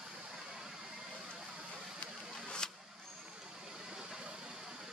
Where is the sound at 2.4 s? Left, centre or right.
Left.